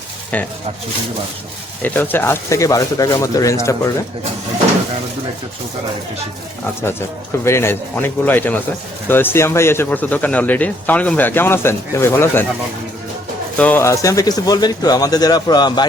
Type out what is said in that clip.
হ্যাঁ। 800 থেকে 1200। এটা হচ্ছে 8 থেকে 1200 টাকার মতো রেঞ্জটা পড়বে। কানের দুল, একটা চোকার আর একটা সিঁদুর। আচ্ছা, খুব ভেরি নাইস, অনেকগুলো আইটেম আছে। তো সিয়াম ভাই এসে পড়ছে দোকানে অলরেডি। আসসালামু আলাইকুম ভাইয়া, কেমন আছেন? সিয়াম ভাই ভালো আছেন? তো সিয়াম ভাই কিছু বলবেন একটু আমাদের যারা?